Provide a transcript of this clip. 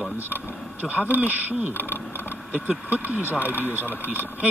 Ones to have a machine that could put these ideas on a piece of paper.